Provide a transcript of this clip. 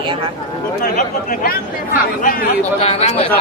นะคะ ตรงกลางนั่งเลย